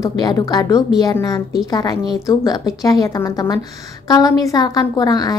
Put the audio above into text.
Untuk diaduk-aduk biar nanti karaknya itu gak pecah ya teman-teman. Kalau misalkan kurang